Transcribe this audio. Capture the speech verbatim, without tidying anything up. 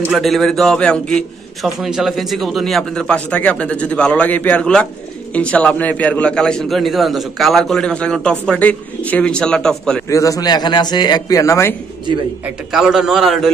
Delivery দেওয়া হবে। এমনকি সবসময় ইনশাল্লাহ ফেন্সি কবুতর নিয়ে আপনাদের পাশে থাকে। আপনাদের যদি ভালো লাগে এই পেয়ারগুলা, ইনশাল্লাহ আপনার এই পেয়ারগুলা কালেকশন করে নিতে পারেন। দর্শক, কালার কোয়ালিটি মাশাআল্লাহ একদম top quality, shape ইনশাল্লাহ টপ কোয়ালিটি। প্রিয় দর্শক, এখানে আছে এক পেয়ার না ভাই? জি ভাই। একটা কালোটা নর আর।